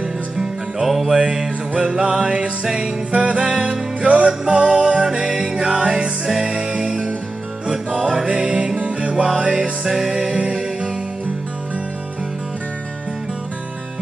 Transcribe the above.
And always will I sing for them. Good morning, I sing. Good morning, do I sing.